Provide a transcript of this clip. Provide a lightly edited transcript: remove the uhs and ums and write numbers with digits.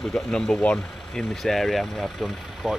We've got number one in this area, and we have done for quite